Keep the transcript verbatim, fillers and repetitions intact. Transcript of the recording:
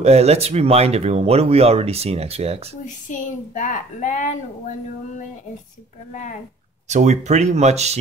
Uh, let's remind everyone, what have we already seen, X V X? We've seen Batman, Wonder Woman, and Superman. So we've pretty much seen.